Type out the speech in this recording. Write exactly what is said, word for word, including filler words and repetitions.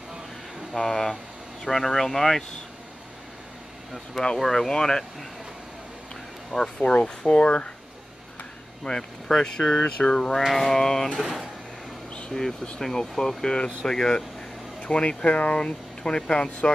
Uh, it's running real nice. That's about where I want it. R four oh four. My pressures are around, see if this thing will focus. I got twenty pound, twenty pound suck.